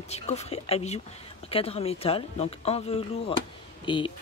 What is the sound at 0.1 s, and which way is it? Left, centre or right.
Speech, centre.